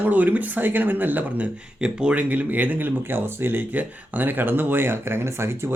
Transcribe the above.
കൂടെ ഒരുമിച്ച് സഹിക്കണമെന്നല്ല പറഞ്ഞത്. എപ്പോഴെങ്കിലും ഏതെങ്കിലുമൊക്കെ അവസ്ഥയിലേക്ക് അങ്ങനെ കടന്നുപോയ ആൾക്കാർ, അങ്ങനെ സഹിച്ചു പോയ.